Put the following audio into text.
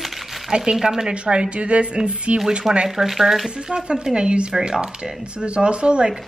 I think I'm gonna try to do this and see which one I prefer. This is not something I use very often. So there's also like